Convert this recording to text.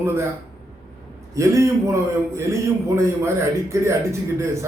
ஒன்று தான். எலியும் பூனையும் மாதிரி அடிக்கடி அடிச்சுக்கிட்டு.